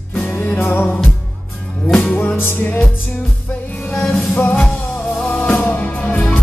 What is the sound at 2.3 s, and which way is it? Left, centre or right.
Music, left.